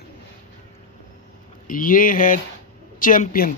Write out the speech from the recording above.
ये है चैंपियन।